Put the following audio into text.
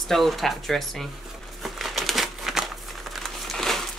Stovetop dressing.